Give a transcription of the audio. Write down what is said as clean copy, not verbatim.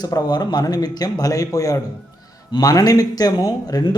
ప్రభువారు మన నిమిత్తం బలైపోయాడు. మన నిమిత్తము రెండు.